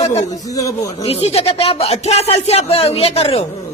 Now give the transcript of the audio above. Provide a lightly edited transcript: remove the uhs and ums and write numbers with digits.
इसी जगह पे आप 18 साल से आप ये कर रहे हो।